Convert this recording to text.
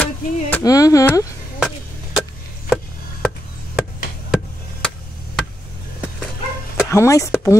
Aqui, hein? Uhum. Arruma uma espuma.